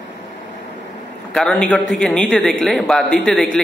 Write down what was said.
কারোর নিকট থেকে নিতে দেখলে বা দিতে দেখলে।